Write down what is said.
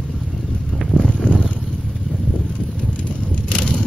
(no speech)